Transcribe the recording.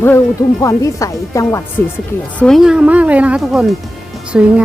อำเภออุทุมพรพิสัยจังหวัดศรีสะเกษสวยงามมากเลยนะคะ ทุกคนสวยงาม